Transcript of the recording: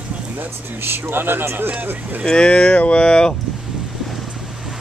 And that's too short. No. Yeah, well.